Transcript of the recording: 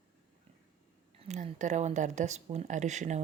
ನಂತರ ಒಂದು ಅರ್ಧ ಸ್ಪೂನ್ ಅರಿಶಿಣವನ್ನು.